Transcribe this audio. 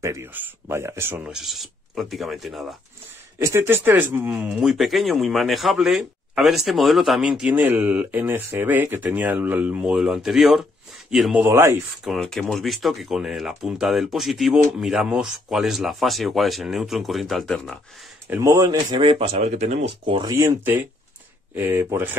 Amperios. Vaya, eso no es prácticamente nada. Este tester es muy pequeño, muy manejable. A ver, este modelo también tiene el NCB, que tenía el modelo anterior, y el modo Live, con el que hemos visto que con la punta del positivo miramos cuál es la fase o cuál es el neutro en corriente alterna. El modo NCB, para saber que tenemos corriente, por ejemplo,